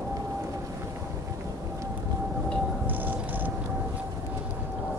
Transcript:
(no speech)